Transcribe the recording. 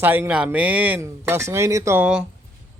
Saing namin. Tapos ngayon ito,